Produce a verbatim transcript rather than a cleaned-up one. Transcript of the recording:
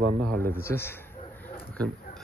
Alanını halledeceğiz. Bakın.